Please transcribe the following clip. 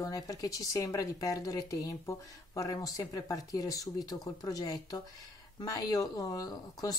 Perché ci sembra di perdere tempo, vorremmo sempre partire subito col progetto, ma io consiglio.